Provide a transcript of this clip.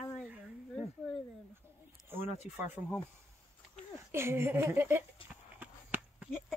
I like this way than home. And we're not too far from home.